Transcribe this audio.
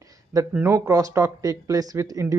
that no crosstalk take place with individual.